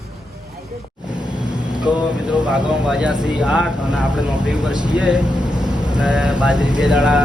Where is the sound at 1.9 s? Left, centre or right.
Centre.